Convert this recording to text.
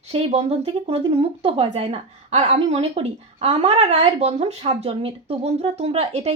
সেই বন্ধন থেকে কোনোদিন মুক্ত হওয়া যায় না। আর আমি মনে করি আমার আর রায়ের বন্ধন 7 জন্মের। তো বন্ধুরা, তোমরা এটাই।